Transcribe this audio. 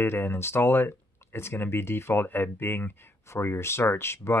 And install it, it's going to be default at Bing for your search. But